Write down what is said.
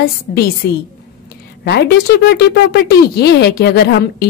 BC। Right distributive property ये है कि अगर हम